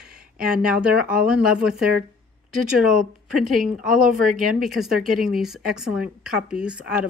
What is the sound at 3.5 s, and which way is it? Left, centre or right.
A woman's voice, right.